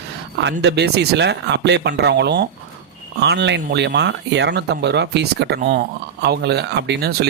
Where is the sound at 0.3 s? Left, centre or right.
Right.